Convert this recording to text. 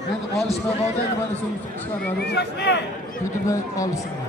Endi olishmay qoldi, endi mana so'ng chiqaradi. Kuydirmay olsin.